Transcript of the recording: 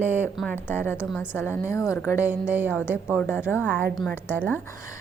ಮಾಡ್ತಾ ಇರೋದು ಮಸಾಲನೇ, ಹೊರಗಡೆಯಿಂದ ಯಾವುದೇ ಪೌಡರು ಆ್ಯಡ್ ಮಾಡ್ತಾಯಿಲ್ಲ.